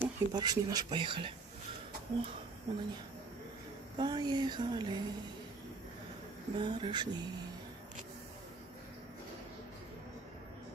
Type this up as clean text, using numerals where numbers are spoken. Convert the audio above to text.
О, и барышни наши поехали. О, вон они. Поехали. Барышни.